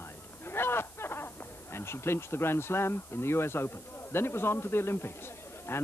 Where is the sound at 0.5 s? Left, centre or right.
Left.